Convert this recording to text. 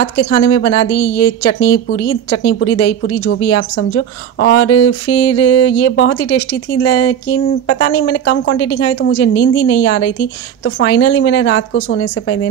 रात के खाने में बना दी ये चटनी पूरी, दही पूरी, जो भी आप समझो। और फिर ये बहुत ही टेस्टी थी, लेकिन पता नहीं मैंने कम क्वांटिटी खाई तो मुझे नींद ही नहीं आ रही थी। तो फाइनली मैंने रात को सोने से पहले।